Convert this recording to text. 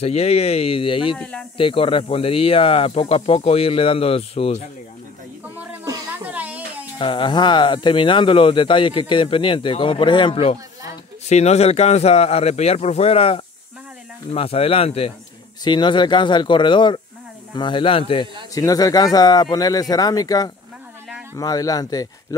Se llegue y de ahí te correspondería poco a poco irle dando sus... Como remodelándola a ella. Ajá, terminando los detalles que queden pendientes. Como por ejemplo, si no se alcanza a repellar por fuera, más adelante. Si no se alcanza el corredor, más adelante. Si no se alcanza a ponerle cerámica, más adelante.